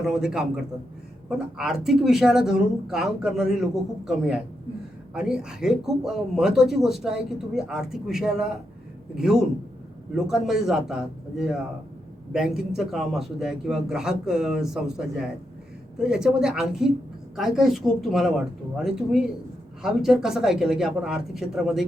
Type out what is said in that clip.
मध्ये काम करतात, पण आर्थिक विषयाला धरून काम करणारी लोक खूप कमी आहेत. आणि हे खूप महत्त्वाची गोष्ट आहे की तुम्ही आर्थिक विषयाला घेऊन लोकांमध्ये जातात, म्हणजे बँकिंगचं काम असू द्या किंवा ग्राहक संस्था ज्या आहेत, तर याच्यामध्ये आणखी काय काय स्कोप तुम्हाला वाटतो आणि तुम्ही हा विचार कसा काय केला की आपण आर्थिक क्षेत्रामध्ये?